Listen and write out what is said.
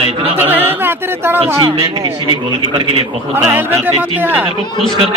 इतना बड़ा अचीवमेंट किसी भी गोलकीपर के लिए बहुत बड़ा होता है, अपने टीम मैनेजर को खुश करने।